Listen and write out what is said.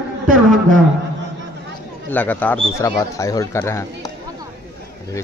दरभंगा। लगातार दूसरा बार Thai hold कर रहे हैं। अभी।